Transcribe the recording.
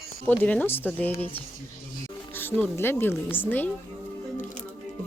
По 99. Шнур для білизни.